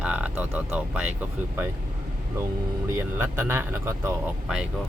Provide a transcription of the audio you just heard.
ต่อไปก็คือไป โรงเรียนรัตนะแล้วก็ต่อออกไปก็